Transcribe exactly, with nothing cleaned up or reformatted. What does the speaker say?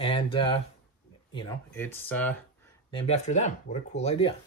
And, uh, you know, it's uh, named after them. What a cool idea.